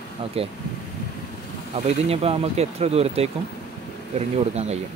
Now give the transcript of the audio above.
Okay, അപ്പോൾ ഇതിനിപ്പോൾ നമുക്ക് എത്ര ദൂരത്തേക്കും എറിഞ്ഞു കൊടുക്കാൻ കഴിയും.